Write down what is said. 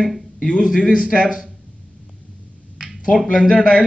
Use these steps. For plunger dial,